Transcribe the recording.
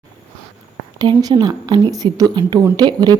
టెన్షనా అని సిద్ధు అంటూ ఉంటే, ఒరే.